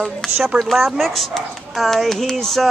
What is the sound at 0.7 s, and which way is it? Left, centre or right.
Speech, centre.